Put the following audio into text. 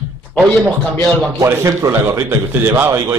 Hoy hemos cambiado el banquillo. Por ejemplo, la gorrita que usted llevaba, digo,